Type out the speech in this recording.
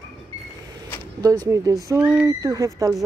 2018, revitalização.